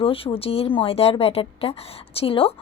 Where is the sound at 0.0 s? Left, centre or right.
Centre.